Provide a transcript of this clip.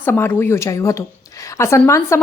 સમારોહ યોજાયો હતો. આ સન્માન